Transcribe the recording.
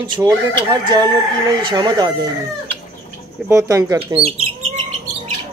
छोड़ दें तो हर जानवर की ना ये शामत आ जाएगी। ये बहुत तंग करते हैं इनको।